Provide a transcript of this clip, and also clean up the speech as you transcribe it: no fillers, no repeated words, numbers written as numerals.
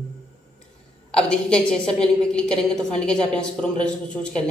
अब देखिए गाइस, जैसे आप लिंक पे क्लिक करेंगे तो फाइनली गाइस आप यहाँ से क्रोम ब्राउजर को चूज कर लेंगे।